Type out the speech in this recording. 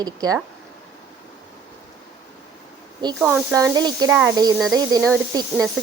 ഇരിക്കുക. ഈ കോൺഫ്ലവറിന്റെ liquid add ചെയ്യുന്നത് ഇതിന് ഒരു തിക്നെസ്.